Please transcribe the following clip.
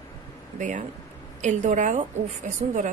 Vean, el dorado, uff, es un dorado.